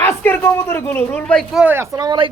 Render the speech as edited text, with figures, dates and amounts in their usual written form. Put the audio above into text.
আজকের কবুতর গুলো রুল ভাই কই? আসসালামু।